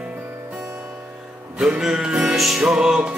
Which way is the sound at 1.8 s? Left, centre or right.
Centre.